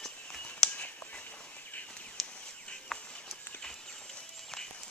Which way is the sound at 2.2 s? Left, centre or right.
Centre.